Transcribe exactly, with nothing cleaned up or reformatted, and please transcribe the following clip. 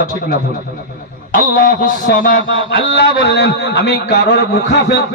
ঠিক না ভুল? আল্লাহুস সামাদ। আল্লাহ বললেন, আমি কারোর মুখাপেক্ষী।